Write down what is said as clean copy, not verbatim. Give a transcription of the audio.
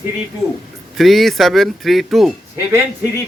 32। 3732। 73।